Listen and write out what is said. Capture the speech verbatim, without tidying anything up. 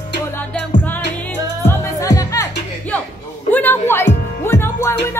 All of them crying. So me say, hey, yo, we no boy, we no boy, we no.